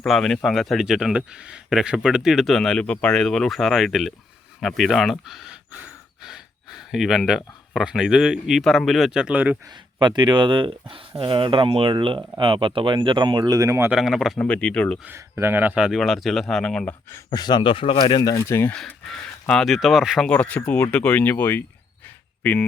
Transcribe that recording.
പ്ലാവിന് fungus അടിച്ചിട്ടുണ്ട്. രക്ഷപ്പെടുത്തി എടുത്തു, എന്നാലും ഇപ്പോൾ പഴയതുപോലെ ഉഷാറായിട്ടില്ല. അപ്പോൾ ഇതാണ് ഇവന്റെ പ്രശ്നം. ഇത് ഈ പറമ്പിൽ വെച്ചിട്ടുള്ളൊരു 10-20 ഡ്രമ്മുകളിൽ, 10-15 ഡ്രമ്മുകളിൽ ഇതിന് മാത്രമേ അങ്ങനെ പ്രശ്നം പറ്റിയിട്ടുള്ളൂ. ഇതങ്ങനെ അസാധ്യ വളർച്ചയുള്ള സാധനം കൊണ്ടാണ്. പക്ഷെ സന്തോഷമുള്ള കാര്യം എന്താണെന്ന് വെച്ച് കഴിഞ്ഞാൽ ആദ്യത്തെ വർഷം കുറച്ച് പൂവിട്ട് കൊഴിഞ്ഞു പോയി. പിന്നെ.